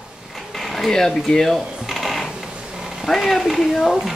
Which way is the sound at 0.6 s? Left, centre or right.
Centre.